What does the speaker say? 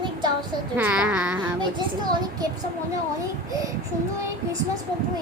অনেক যাওয়ার। হ্যাঁ হ্যাঁ হ্যাঁ বুঝছি। এই ড্রেসটা অনেক কেপসা মনে অনেক সুন্দর। এই ক্রিসমাস।